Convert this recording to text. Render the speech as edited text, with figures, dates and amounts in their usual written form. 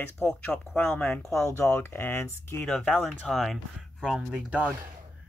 Porkchop, Quailman, Quail Dog, and Skeeter Valentine from the Doug.